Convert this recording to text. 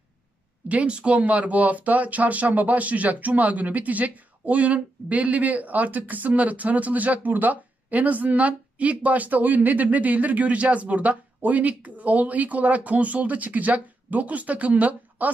Gamescom var bu hafta. Çarşamba başlayacak. Cuma günü bitecek. Oyunun belli bir artık kısımları tanıtılacak burada. En azından ilk başta oyun nedir ne değildir göreceğiz burada. Oyun ilk olarak konsolda çıkacak. 9 takımlı.